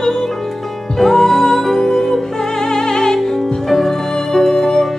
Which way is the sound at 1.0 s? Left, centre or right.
Centre.